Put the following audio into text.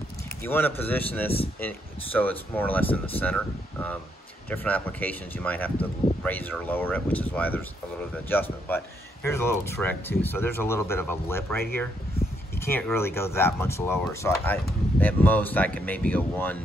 You want to position this so it's more or less in the center. Different applications, you might have to raise or lower it, which is why there's a little bit of adjustment. But here's a little trick too. So there's a little bit of a lip right here. You can't really go that much lower. So at most, I could maybe go 1